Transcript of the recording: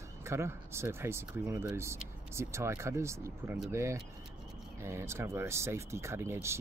cutter. So basically one of those zip tie cutters that you put under there, and it's kind of like a safety cutting edge.